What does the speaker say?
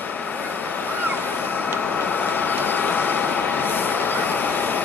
(no speech)